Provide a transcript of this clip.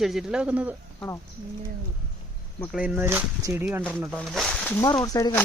ചെടിച്ചട്ടിലാണ് വെക്കുന്നത്. ആണോ മക്കളെ? ഇന്നൊരു ചെടി കണ്ടിട്ടുണ്ട് കേട്ടോ. എന്നിട്ട് ചുമ്മാ റോഡ് സൈഡിൽ.